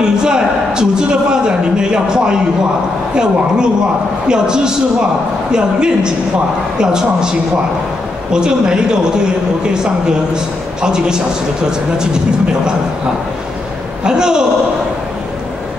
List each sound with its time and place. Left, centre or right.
0.0 s a sound: centre
4.3 s a man's voice: centre
14.0 s a man's voice: centre